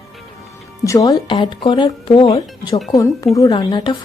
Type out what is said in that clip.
জল অ্যাড করার পর যখন পুরো রান্নাটা